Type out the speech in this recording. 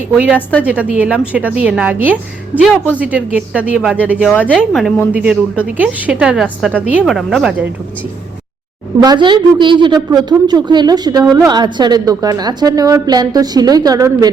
ওই রাস্তা যেটা দিয়ে এলাম সেটা দিয়ে না গিয়ে যে অপোজিটের গেটটা দিয়ে বাজারে যাওয়া যায়, মানে মন্দিরের উল্টো দিকে, সেটার রাস্তাটা দিয়ে এবার আমরা বাজারে ঢুকছি। বাজারে ঢুকেই যেটা প্রথম চোখে এলো সেটা হলো আচারের দোকান। আচার নেওয়ার প্ল্যান তো ছিলই, কারণ।